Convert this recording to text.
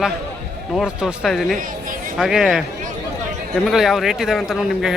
ನೋಡಿ ತೋರಿಸ್ತಾ ಇದ್ದೀನಿ. ಹಾಗೆ ಎಮ್ಮೆಗಳು ಯಾವ ರೇಟ್ ಇದಾವೆ ಅಂತಲೂ ನಿಮಗೆ.